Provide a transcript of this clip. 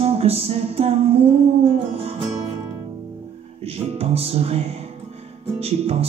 Que cet amour, j'y penserai, j'y penserai.